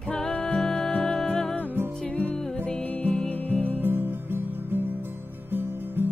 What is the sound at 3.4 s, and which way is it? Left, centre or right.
Music, left.